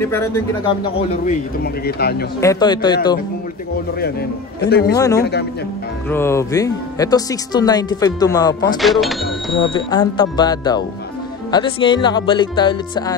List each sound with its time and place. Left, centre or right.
0.0 s speech: centre
0.8 s speech: left
2.4 s speech: centre
4.6 s speech: left
4.9 s speech: centre
8.8 s speech: centre
9.6 s speech: centre